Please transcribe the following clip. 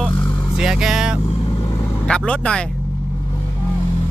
เสียแก กลับรถหน่อย